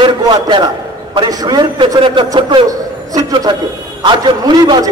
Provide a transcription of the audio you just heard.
গোয়া তেরা, মানে সুইয়ের পেছনে একটা ছোট ছিদ্র থাকে, আর যে মুড়ি বাজে।